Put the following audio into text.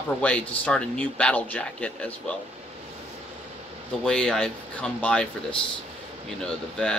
Way to start a new battle jacket as well. The way I've come by for this, you know, the vest.